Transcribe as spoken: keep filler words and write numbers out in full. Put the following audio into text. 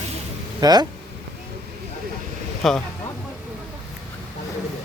হ্যাঁ হ্যাঁ।